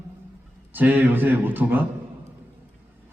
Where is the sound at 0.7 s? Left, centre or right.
Right.